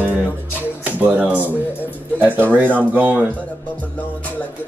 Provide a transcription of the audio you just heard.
But at the rate I'm going,